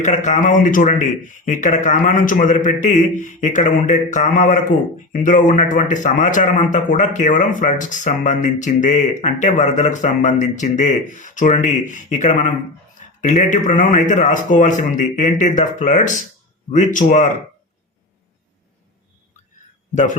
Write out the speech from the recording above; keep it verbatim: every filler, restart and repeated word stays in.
ఇక్కడ కామా ఉంది చూడండి. ఇక్కడ కామా నుంచి మొదలుపెట్టి ఇక్కడ ఉండే కామా వరకు ఇందులో ఉన్నటువంటి సమాచారం అంతా కూడా కేవలం ఫ్లడ్స్కి సంబంధించిందే, అంటే వరదలకు సంబంధించిందే. చూడండి, ఇక్కడ మనం రిలేటివ్ ప్రొనౌన్ అయితే రాసుకోవాల్సి ఉంది. ఏంటి? The floods which were the.